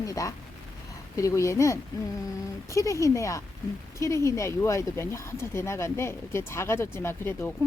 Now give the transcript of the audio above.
합니다. 그리고 얘는 키르히네아 요 아이도 몇 년차 되나간데 이렇게 작아졌지만 그래도.